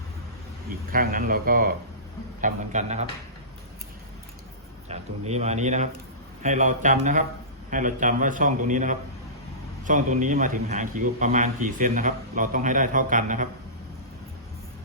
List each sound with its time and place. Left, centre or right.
0.9 s a man's voice: right
4.9 s a man's voice: right